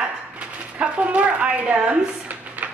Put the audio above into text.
Couple more items.